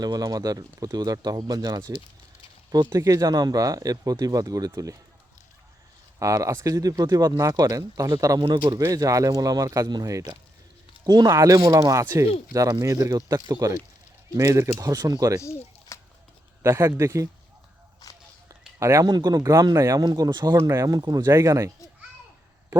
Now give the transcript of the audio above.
আলেম ওলামাদের প্রতি উদাত্ত আহ্বান জানাচ্ছি, প্রত্যেকেই যেন আমরা এর প্রতিবাদ গড়ে তুলি। আর আজকে যদি প্রতিবাদ না করেন তাহলে তারা মনে করবে যে আলেম ওলামার কাজ মনে হয় এটা। কোন আলেম ওলামা আছে যারা মেয়েদেরকে উত্ত্যক্ত করে, মেয়েদেরকে ধর্ষণ করে? দেখাক দেখি। আর এমন কোনো গ্রাম নাই, এমন কোনো শহর নাই, এমন কোনো জায়গা নাই।